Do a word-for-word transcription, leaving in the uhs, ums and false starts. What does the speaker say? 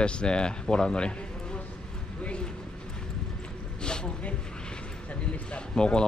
ですね、ポーランドに。もうこの。